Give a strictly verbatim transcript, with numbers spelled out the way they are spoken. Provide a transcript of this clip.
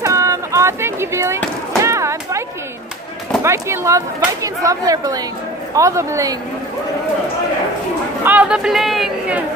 Come. Oh, thank you, Billy. Yeah, I'm Viking. Viking love Vikings love their bling. All the bling. All the bling.